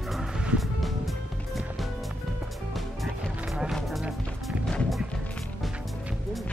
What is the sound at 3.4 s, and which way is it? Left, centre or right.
Music, centre.